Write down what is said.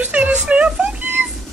You see the snail funkies?